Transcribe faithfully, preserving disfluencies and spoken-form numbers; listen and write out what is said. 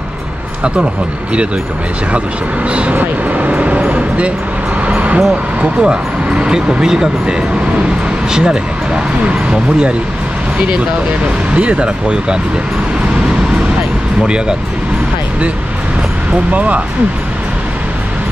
後の方に入れといてもええし、外してもいいし。はい。で、もうここは結構短くてしなれへんから、うん、もう無理やり入れてあげる。で入れたらこういう感じで盛り上がって、はい、でほんまは、うん。